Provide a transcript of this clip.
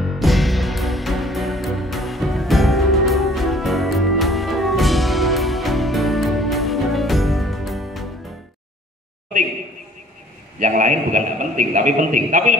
Penting. Yang lain bukan tidak penting, tapi penting. Tapi